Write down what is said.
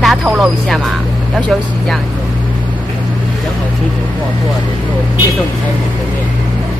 大家透露一下嘛，要休息这样子。讲好清楚话，不然以后接受你采访，对不对？